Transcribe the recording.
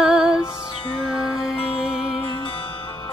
Strife.